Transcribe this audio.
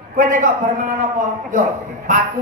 Kowe tekok bar mangan apa? Yo. Paku.